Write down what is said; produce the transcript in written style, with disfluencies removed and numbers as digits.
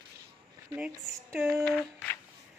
Next.